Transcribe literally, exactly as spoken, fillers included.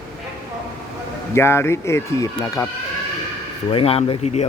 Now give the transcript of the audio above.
ยาริสเอทีฟนะครับ สวยงามเลยทีเดียว